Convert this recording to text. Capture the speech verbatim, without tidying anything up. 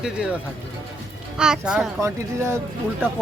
কোয়ান্টিটিটা থাকবে। আচ্ছা। চার কোয়ান্টিটিটা উল্টা।